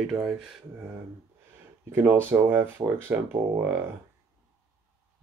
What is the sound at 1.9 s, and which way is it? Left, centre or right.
Speech, right.